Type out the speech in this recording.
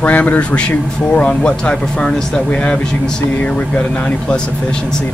Parameters we're shooting for on what type of furnace that we have. As you can see here, we've got a 90 plus efficiency.